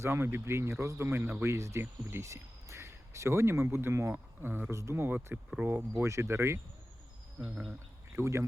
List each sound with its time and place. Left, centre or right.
0.0 s speech: right
1.5 s speech: right
4.7 s speech: right
5.0 s speech: right
7.3 s speech: centre
8.1 s speech: right